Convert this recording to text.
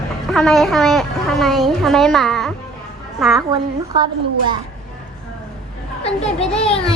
ทำไมหมาคนคลอดเป็นวัว มันเป็นไปได้ยังไง